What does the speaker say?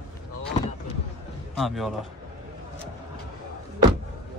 Ha, bu yoqlar.